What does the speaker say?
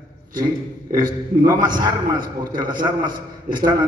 ¿sí? No más armas, porque las armas están